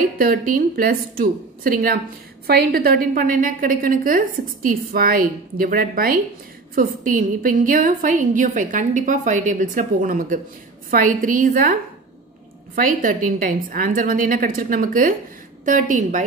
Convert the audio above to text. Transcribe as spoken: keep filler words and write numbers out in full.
Thirteen plus two சரிங்களா? Five into thirteen பண்ண என்ன கிடைக்கும் எனக்கு? Sixty five divided by fifteen. இப்போ இங்கேயும் ஃபைவ் இங்கேயும் ஃபைவ், கண்டிப்பாக ஃபைவ் டேபிள்ஸில் போகும் நமக்கு. Five threes are five thirteen times. Answer வந்து என்ன கிடைச்சிருக்கு நமக்கு? Thirteen by.